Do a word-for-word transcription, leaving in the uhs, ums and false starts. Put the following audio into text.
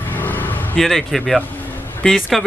ये देखिए भैया पीस का।